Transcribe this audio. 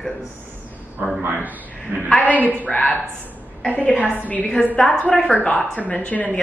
Or mice. I think it's rats. I think it has to be, because that's what I forgot to mention in the